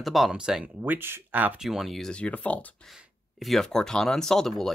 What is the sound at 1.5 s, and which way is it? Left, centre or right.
Speech, centre.